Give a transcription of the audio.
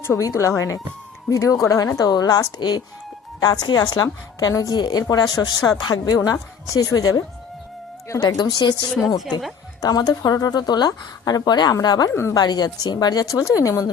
ছবি তোলা হয় না, ভিডিও করা হয় না। তো লাস্ট এই আজকেই আসলাম, কেন কি এরপরে আর শস্যা থাকবেও না, শেষ হয়ে যাবে, এটা একদম শেষ মুহূর্তে। তো আমাদের ফটো টটো তোলা আর পরে আমরা আবার বাড়ি যাচ্ছি। বাড়ি যাচ্ছি বলছি ওই নেমন্তন্ন।